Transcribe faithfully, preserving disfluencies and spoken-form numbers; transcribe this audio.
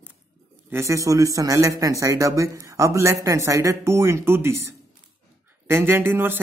जैसे सॉल्यूशन है left hand side, अब अब left hand side है two into this tangent inverse.